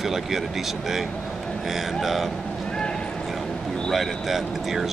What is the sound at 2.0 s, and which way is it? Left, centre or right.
Speech, centre.